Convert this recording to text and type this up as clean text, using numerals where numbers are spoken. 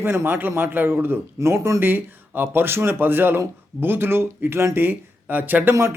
మాటలు మాట్లాడకూడదు. నోటుండి ఆ పరుషమైన పదజాలం, బూతులు, ఇట్లాంటి చెడ్డ మాటలు.